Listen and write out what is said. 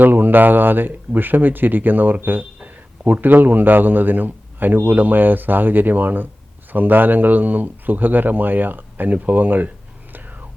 ഉണ്ടാകാതെ വിഷമിച്ചിരിക്കുന്നവർക്ക് കുട്ടികൾ ഉണ്ടാകുന്നതിനും അനുകൂലമായ സാഹചര്യമാണ്. സന്താനങ്ങളിൽ നിന്നും സുഖകരമായ അനുഭവങ്ങൾ.